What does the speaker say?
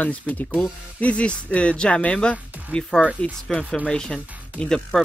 One is pretty cool. This is Janemba before its transformation in the